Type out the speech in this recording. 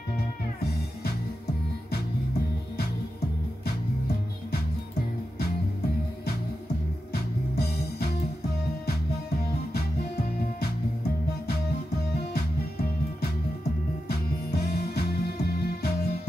(no speech)